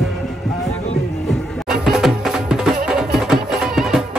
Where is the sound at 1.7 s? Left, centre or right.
Centre.